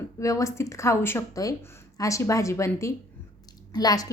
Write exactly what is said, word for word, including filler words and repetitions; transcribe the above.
व्यवस्थित खाऊ शकतो आहे अशी भाजी बनती. लास्ट.